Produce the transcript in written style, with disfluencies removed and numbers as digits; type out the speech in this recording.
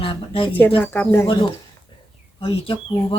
ได้อีก เขียนว่ากลับได้ คู่บ่ลูก เอาอีกจักคู่บ่